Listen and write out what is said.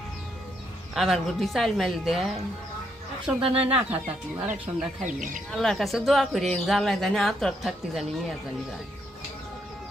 আবার গুটি চাইল মাইল দেয়। এক সন্ধ্যা নাই না খা থাকুন, আর এক সন্ধ্যা খাইলে আল্লাহর কাছে দোয়া করি, জ্বালায় জানি আতর থাকতে জানি নিয়ে জানি যায়।